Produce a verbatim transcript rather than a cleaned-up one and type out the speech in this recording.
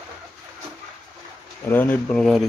أرانب الغالي.